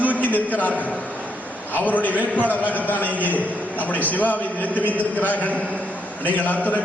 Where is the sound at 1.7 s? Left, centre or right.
Left.